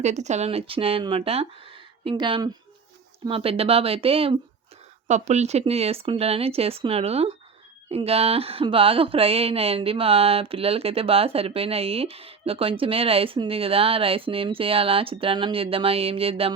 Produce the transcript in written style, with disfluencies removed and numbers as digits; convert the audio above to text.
అయితే చాలా నచ్చినాయి అనమాట. ఇంకా మా పెద్ద బాబు అయితే పప్పుల చట్నీ చేసుకుంటానని చేసుకున్నాడు. ఇంకా బాగా ఫ్రై అయినాయండి. మా పిల్లలకైతే బాగా సరిపోయినాయి. ఇంకా కొంచెమే రైస్ ఉంది కదా, రైస్ని ఏం చేయాలా, చిత్రాన్నం చేద్దామా ఏం చేద్దామా.